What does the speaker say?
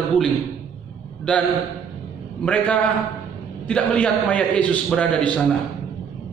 Terguling dan mereka tidak melihat mayat Yesus berada di sana.